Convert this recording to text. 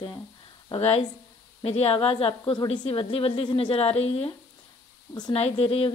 हैं। और गाइस मेरी आवाज़ आपको थोड़ी सी बदली बदली सी नज़र आ रही है, सुनाई दे रही होगी।